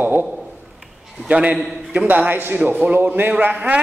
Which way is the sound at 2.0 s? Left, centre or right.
Right.